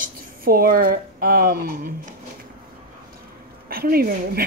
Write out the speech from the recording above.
For I don't even remember.